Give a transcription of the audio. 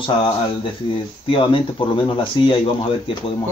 Definitivamente por lo menos la silla y vamos a ver qué podemos.